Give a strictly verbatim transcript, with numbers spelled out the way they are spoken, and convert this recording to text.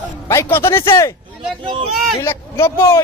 ভাই কত নিছে? দুই লাখ নব্বই।